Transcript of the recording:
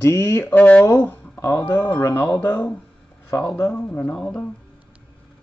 D-O, Aldo, Ronaldo, Faldo, Ronaldo.